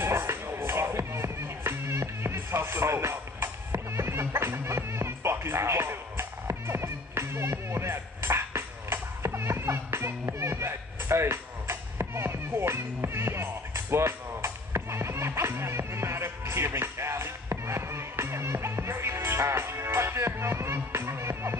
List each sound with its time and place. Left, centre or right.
0.0 s music: right